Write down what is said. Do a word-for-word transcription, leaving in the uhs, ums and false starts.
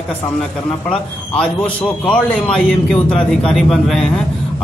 का सामना करना पड़ा। आज वो so called M I am के उत्तराधिकारी बन रहे हैं।